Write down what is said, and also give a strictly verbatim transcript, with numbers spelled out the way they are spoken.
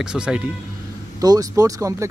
Society. तो sports complex.